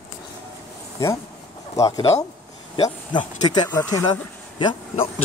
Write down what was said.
Yeah. Lock it up. Yeah. No. Take that left hand out. Yeah. No.